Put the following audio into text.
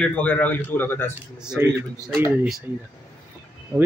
وغیره راغلي، ټول هغه داسې. صحیح ده، صحیح ده.